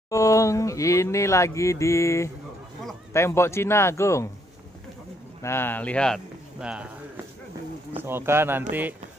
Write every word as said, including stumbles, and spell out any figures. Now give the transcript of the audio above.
Gung, ini lagi di tembok Cina, Gung. Nah, lihat. Nah, semoga nanti.